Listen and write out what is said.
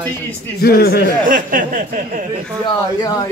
T-E Steve. Yeah.